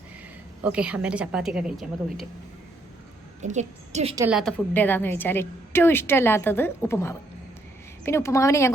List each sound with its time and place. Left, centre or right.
0.6 s a woman's voice: centre
3.4 s a woman's voice: right
4.1 s a woman's voice: centre